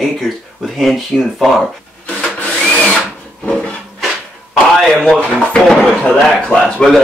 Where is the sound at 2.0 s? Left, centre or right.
Left.